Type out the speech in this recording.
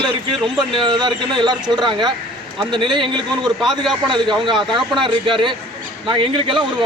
இருக்குது, ரொம்ப இதாக இருக்குன்னு எல்லாரும் சொல்கிறாங்க. அந்த நிலை எங்களுக்கு வந்து ஒரு பாதுகாப்பான இதுக்கு அவங்க தகப்பனார் இருக்கார். நாங்கள் எங்களுக்கெல்லாம் ஒரு